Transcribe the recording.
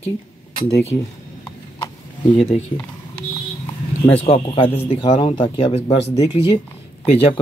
की। देखिए, ये देखिए, मैं इसको आपको कायदे से दिखा रहा हूँ ताकि आप एक बार से देख लीजिए, फिर जब।